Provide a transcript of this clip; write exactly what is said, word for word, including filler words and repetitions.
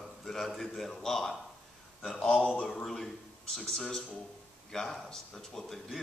That I did that a lot, that all the really successful guys, that's what they did.